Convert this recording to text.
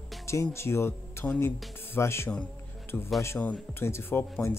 Change your Turnip version to version 24.